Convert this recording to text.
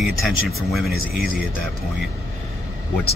Attention from women is easy at that point. What's